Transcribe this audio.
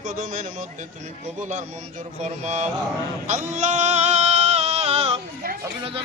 কদমের মধ্যে তুমি কবুল আর মঞ্জুর ফরমাও আল্লাহ।